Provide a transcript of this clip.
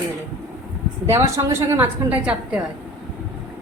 দেওয়ার সঙ্গে সঙ্গে মাঝখানটায় চাপতে হয়।